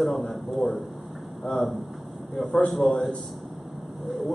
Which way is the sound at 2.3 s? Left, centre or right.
Centre.